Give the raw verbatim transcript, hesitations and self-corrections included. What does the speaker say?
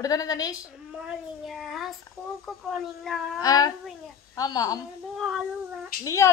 அப்படிதானே தனீஷ்? அம்மா, நீங்க ஸ்கூலுக்கு போனீங்கன்னா அழுவீங்க. ஆமா. நானும் அழுவேன். நீ.